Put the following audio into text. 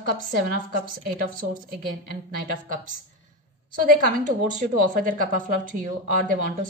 Cups, Seven of Cups, Eight of Swords again, and Knight of Cups. So they're coming towards you to offer their cup of love to you, or they want to